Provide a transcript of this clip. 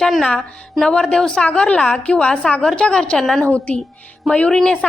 घरच्यांना, नवरदेव सागरला किंवा सागरच्या घरच्यांना नव्हती. मयुरीने.